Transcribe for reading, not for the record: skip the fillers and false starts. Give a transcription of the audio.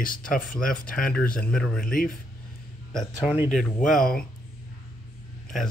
Tough left-handers in middle relief that Tony did well as.